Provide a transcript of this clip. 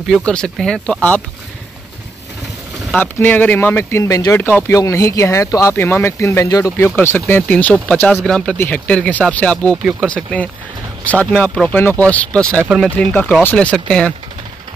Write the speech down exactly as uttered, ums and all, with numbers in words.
उपयोग कर सकते हैं। तो आप आपने अगर इमामेक्टिन बेंजोइट का उपयोग नहीं किया है तो आप इमामेक्टिन बेंजोइट उपयोग कर सकते हैं। तीन सौ पचास ग्राम प्रति हेक्टेयर के हिसाब से आप वो उपयोग कर सकते हैं। साथ में आप प्रोपेनोफॉस पर साइफरमेथ्रिन का क्रॉस ले सकते हैं।